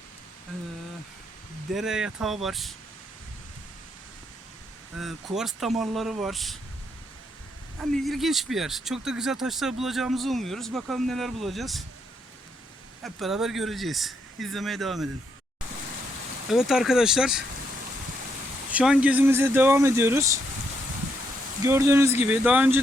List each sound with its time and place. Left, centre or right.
1.7 s speech: centre
4.9 s speech: centre
7.8 s speech: centre
13.0 s speech: centre
16.5 s speech: centre
18.7 s speech: centre
21.6 s speech: centre